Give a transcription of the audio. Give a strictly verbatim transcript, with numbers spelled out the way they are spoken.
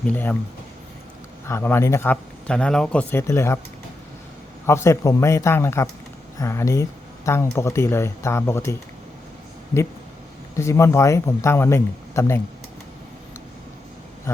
มิลลิแอม อ่าประมาณนี้นะครับ จากนั้นเราก็กดเซตได้เลยครับ offset ผมไม่ตั้งนะครับ อ่าอันนี้ตั้งปกติเลยตามปกติ Dip decimal point ผมตั้งมา หนึ่งตำแหน่ง